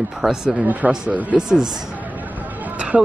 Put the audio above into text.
Impressive, impressive. This is totally